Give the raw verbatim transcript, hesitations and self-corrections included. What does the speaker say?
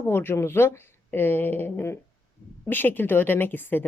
Borcumuzu e, bir şekilde ödemek istedim.